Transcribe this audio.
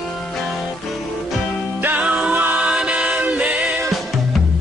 Don't wanna live.